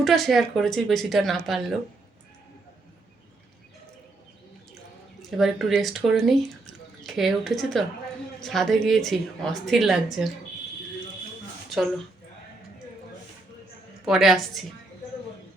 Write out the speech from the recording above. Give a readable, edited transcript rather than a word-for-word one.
কিছুটা শেয়ার করেছি, বেশিটা না পারলেও। এবার একটু রেস্ট করে নিই, খেয়ে উঠেছি তো, ছাদে গিয়েছি, অস্থির লাগছে। চলো পরে আসছি।